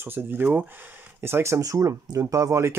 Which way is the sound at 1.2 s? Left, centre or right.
Right.